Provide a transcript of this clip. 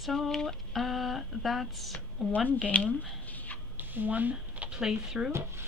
So that's one game, one playthrough.